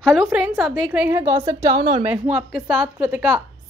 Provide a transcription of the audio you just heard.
Hello friends, आप देख रहे हैं गॉसिप टाउन और मैं हूं आपके साथ कृतिका।